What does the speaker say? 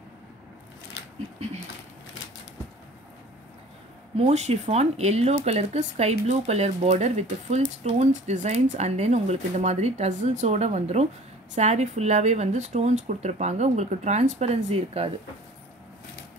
மோ chiffon yellow கலருக்கு sky blue colour border with full stones designs and then உங்களுக்கு இந்த மாதிரி டசில்ஸோடு வந்துடும். சாரீ ஃபுல்லாகவே வந்து ஸ்டோன்ஸ் கொடுத்துருப்பாங்க. உங்களுக்கு டிரான்ஸ்பரன்சி இருக்காது.